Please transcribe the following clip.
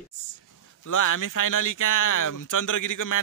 ल हामी फाइनली कहाँ चन्द्रगिरीको।